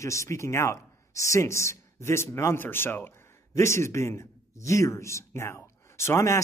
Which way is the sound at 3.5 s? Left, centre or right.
Left.